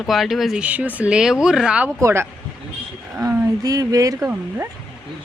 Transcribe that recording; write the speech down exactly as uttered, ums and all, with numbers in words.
Quality wise issues లేవు, రావు కూడా. ఆ, ఇది వేరుగా ఉంది.